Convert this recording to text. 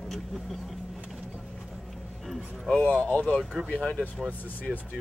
Oh, all the group behind us wants to see us do.